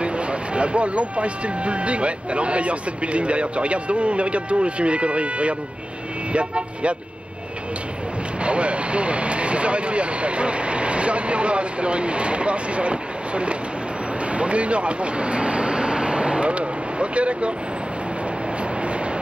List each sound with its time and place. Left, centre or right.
0.0 s speech: right
8.5 s speech: right
14.3 s vehicle: right